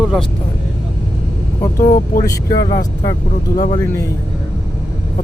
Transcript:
রাস্তা, কত পরিষ্কার রাস্তা, কোনো ধুলাবালি নেই।